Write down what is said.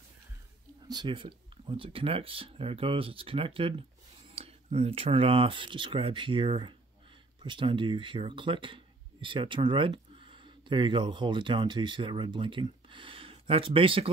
Let's see if it, once it connects, there it goes, it's connected. And then to turn it off, just grab here, push down to you hear a click. You see how it turned red? There you go. Hold it down until you see that red blinking. That's basically